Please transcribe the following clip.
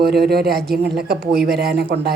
ഓരോരോ രാജ്യങ്ങളിലൊക്കെ പോയി വരാനൊക്കെ.